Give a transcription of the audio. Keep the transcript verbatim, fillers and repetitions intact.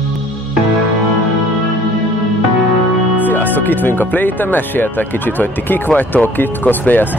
Sziasztok, itt vagyunk a Play-ten, meséltek kicsit, hogy ti kik vagytok, kit cosplayeztek.